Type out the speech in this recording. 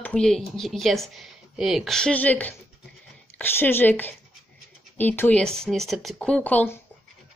Jest krzyżyk, krzyżyk i tu jest niestety kółko.